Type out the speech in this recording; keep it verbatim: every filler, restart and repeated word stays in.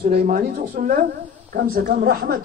سليماني تقصن له كم سكم رحمة.